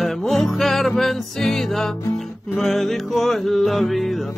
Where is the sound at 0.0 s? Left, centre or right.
Centre.